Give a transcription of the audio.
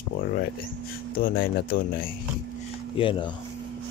Forward. Tunay na tunay. Yan o.